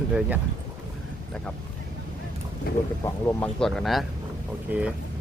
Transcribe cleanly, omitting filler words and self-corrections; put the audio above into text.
อะไรเงี้ย นะครับ รวมกระป๋องรวมบางส่วนก่อนนะ โอเค